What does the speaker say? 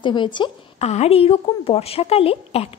হয়েছে। আর এইরকম বর্ষাকালে।